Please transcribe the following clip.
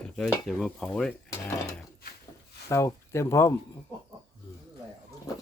เราจะมาเผาเลย เตาเตรียมพร้อม